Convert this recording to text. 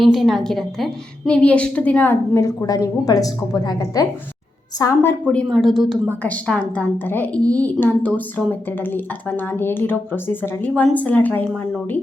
Maintain ಆಗಿರುತ್ತೆ. ನೀವು ಎಷ್ಟು ದಿನ ಆದಮೇಲೆ ಕೂಡ ನೀವು ಬಳಸ್ಕೋಬೋದಾಗತ್ತೆ. ಸಾಂಬಾರು ಪುಡಿ ಮಾಡೋದು ತುಂಬ ಕಷ್ಟ ಅಂತ ಅಂತಾರೆ. ಈ ನಾನು ತೋರಿಸಿರೋ ಮೆಥಡಲ್ಲಿ ಅಥವಾ ನಾನು ಹೇಳಿರೋ ಪ್ರೊಸೀಜರಲ್ಲಿ ಒಂದು ಸಲ ಟ್ರೈ ಮಾಡಿ ನೋಡಿ.